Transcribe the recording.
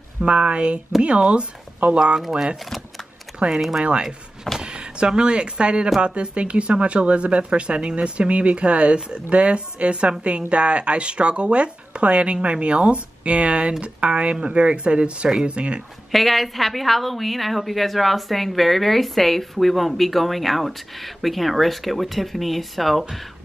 my meals along with planning my life. So I'm really excited about this. Thank you so much, Elizabeth, for sending this to me, because this is something that I struggle with, planning my meals, and I'm very excited to start using it. Hey guys, happy Halloween. I hope you guys are all staying very, very safe. We won't be going out. We can't risk it with Tiffany, so